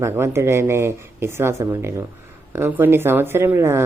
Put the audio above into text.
భగవంతుడనే విశ్వాసం ఉండెను. కొన్ని సంవత్సరముల.